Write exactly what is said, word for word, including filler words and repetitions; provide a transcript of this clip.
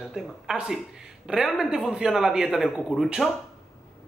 El tema? Ah, sí. ¿Realmente funciona la dieta del cucurucho?